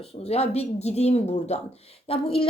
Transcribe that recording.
Ya bir gideyim buradan. Ya bu illa